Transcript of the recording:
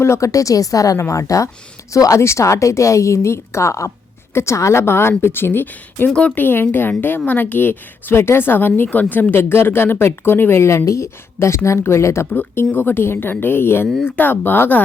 ఒకటే చేస్తారన్నమాట. సో అది స్టార్ట్ అయితే అయ్యింది. ఇంకా చాలా బాగా అనిపించింది. ఇంకోటి ఏంటి అంటే మనకి స్వెటర్స్ అవన్నీ కొంచెం దగ్గరగానే పెట్టుకొని వెళ్ళండి దర్శనానికి వెళ్ళేటప్పుడు. ఇంకొకటి ఏంటంటే ఎంత బాగా.